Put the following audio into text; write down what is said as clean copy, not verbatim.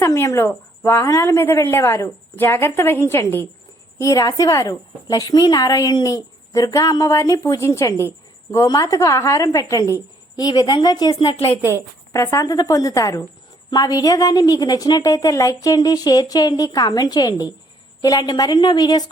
సమయంలో వాహనాల మీద వెళ్లేవారు జాగ్రత్త వహించండి. ఈ రాశివారు లక్ష్మీనారాయణ్ణి, దుర్గా అమ్మవారిని పూజించండి. గోమాతకు ఆహారం పెట్టండి. ఈ విధంగా చేసినట్లయితే ప్రశాంతత పొందుతారు. మా వీడియో కానీ మీకు నచ్చినట్టయితే లైక్ చేయండి, షేర్ చేయండి, కామెంట్ చేయండి. ఇలాంటి మరెన్నో వీడియోస్.